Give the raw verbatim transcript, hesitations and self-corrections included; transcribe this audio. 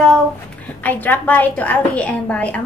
So I dropped by to Aldi and buy a